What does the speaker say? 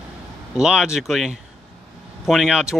Logically pointing out